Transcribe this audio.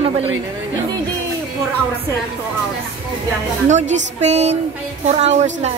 Mabalin. Hindi, 4 hours, 2 hours. Biyahe na. No, di Spain, 4 hours la.